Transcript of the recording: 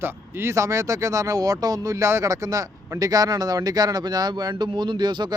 ഈ സമയത്തൊക്കെ എന്ന് പറഞ്ഞാൽ ഓട്ടം ഒന്നും ഇല്ലാതെ കിടക്കുന്ന വണ്ടിക്കാരനാണ്. അപ്പോൾ ഞാൻ 2-3 ദിവസമൊക്കെ.